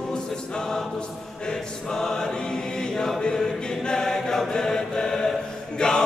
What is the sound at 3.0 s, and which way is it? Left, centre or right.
Chant, centre.